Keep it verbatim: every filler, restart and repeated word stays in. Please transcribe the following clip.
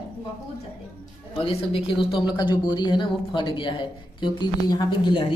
बहुत ज्यादा। और ये सब देखिए दोस्तों, हम लोग का जो बोरी है ना वो फट गया है, क्योंकि जो यहाँ पे गिलहरी।